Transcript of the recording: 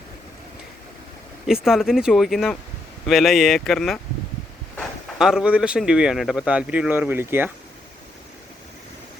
ഈ സ്ഥലത്തിന് ചോദിക്കുന്ന വില ഏക്കറിന് 60 ലക്ഷം രൂപയാണ് കേട്ടോ. അപ്പോൾ താല്പര്യമുള്ളവർ വിളിക്കുക.